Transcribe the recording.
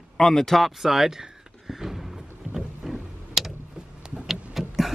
On the top side.